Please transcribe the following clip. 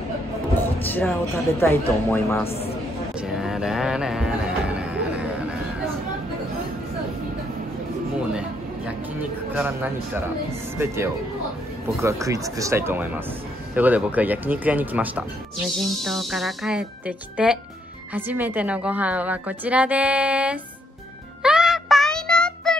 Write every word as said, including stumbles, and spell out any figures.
こちらを食べたいと思います。じゃらららららら。もうね、焼肉から何から全てを僕は食い尽くしたいと思います。ということで僕は焼肉屋に来ました。無人島から帰ってきて初めてのご飯はこちらです。あー、パイナップ